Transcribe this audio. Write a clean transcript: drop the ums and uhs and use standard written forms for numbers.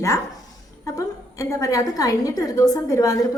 അപ്പം എന്താ പറയുക, അത് കഴിഞ്ഞിട്ട് ഒരു ദിവസം തിരുവാതിര.